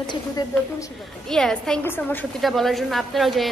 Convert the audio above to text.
হচ্ছে দুধের তুলসী পাতা। Yes, thank you so much সত্যিটা বলার জন্য। আপনারাও জেনে।